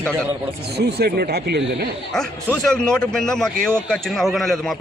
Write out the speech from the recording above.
Suicide note apple ఉందేనా? Suicide note మీద మాకు ఏ ఒక్క చిన్న అవగాహన లేదు. మా.